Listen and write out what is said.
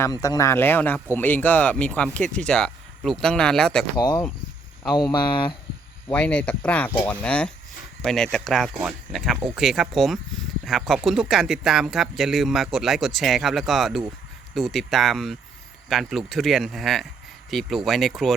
ำตั้งนานแล้วนะผมเองก็มีความคิดที่จะปลูกตั้งนานแล้วแต่ขอ เอามา ไว้ในตะกร้าก่อนนะ ไว้ในตะกร้าก่อนนะครับโอเคครับผมนะครับขอบคุณทุกการติดตามครับอย่าลืมมากดไลค์กดแชร์ครับแล้วก็ดูติดตามการปลูกทุเรียนนะฮะที่ปลูกไว้ในครัว